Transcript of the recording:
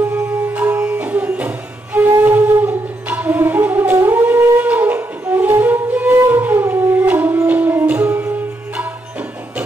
(no speech)